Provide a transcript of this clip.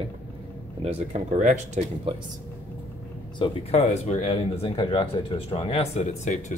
And there's a chemical reaction taking place. So because we're adding the zinc hydroxide to a strong acid, it's safe to